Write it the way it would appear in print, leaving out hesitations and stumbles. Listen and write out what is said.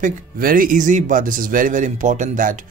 Very easy, but this is very, very important that